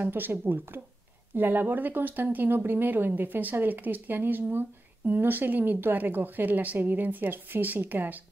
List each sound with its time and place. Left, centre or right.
0.0 s speech: right